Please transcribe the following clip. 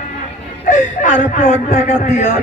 ଆରେ ପନ୍ ଟଙ୍କା ଦିଅ।